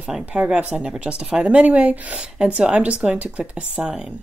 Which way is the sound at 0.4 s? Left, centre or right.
Centre.